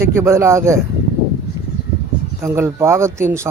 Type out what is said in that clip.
பதிலாக தங்கள் பாகத்தின்.